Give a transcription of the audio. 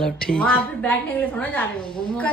ठीक। वहाँ फिर बैठने के लिए थोड़ा जा रहे हो, घूमो।